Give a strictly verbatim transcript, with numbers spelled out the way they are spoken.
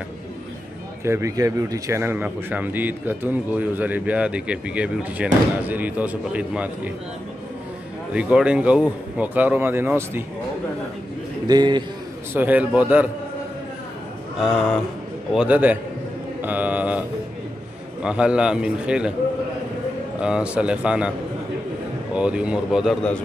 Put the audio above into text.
کے پی کے بیوټي چینل میں خوش آمدید. کتونکو یو ځل بیا د کے پی کے بیوټي چینل ناظر یو تاسو په خدمت کې ریکارډینګ کوو. وقارو ما د ناست دي د سهیل بودر وده ده محله امین خیل صالحخانه او د عمر بودر د.